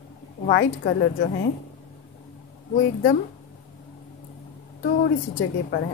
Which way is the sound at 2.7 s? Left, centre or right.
Left.